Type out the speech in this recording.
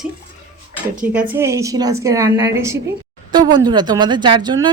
তো ঠিক আছে, এই ছিল আজকে রান্নার রেসিপি। তো বন্ধুরা, তোমাদের যার জন্য।